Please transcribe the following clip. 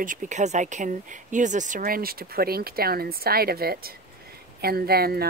Because I can use a syringe to put ink down inside of it and then